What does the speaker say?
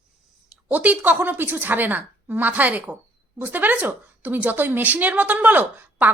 অতীত কখনো পিছু ছাড়ে না, মাথায় রেখো, বুঝতে পেরেছো? তুমি যতই মেশিনের মতন বলো।